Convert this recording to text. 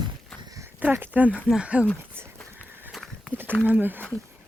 Traktem na Chełmiec. I tutaj mamy.